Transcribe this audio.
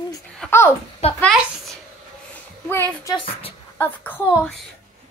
Oh, but first, we've just, of course,